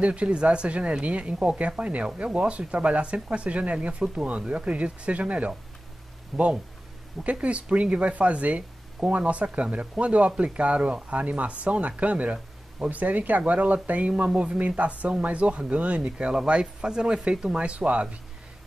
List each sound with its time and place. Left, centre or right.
0.0 s speech: right
6.3 s speech: centre
7.2 s speech: right